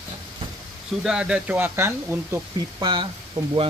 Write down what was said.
Sudah ada coakan untuk pipa pembuangan.